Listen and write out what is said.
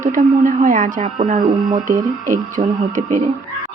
কতটা মনে হয় আজ আপনার উম্মতের একজন হতে পেরে।